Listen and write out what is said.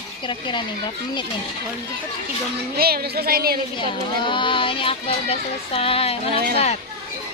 Kira-kira nih berapa menit nih? Paling cepat 3 menit. Nih udah selesai nih Rubicon. Oh, ini Akbar udah selesai. Mana Akbar?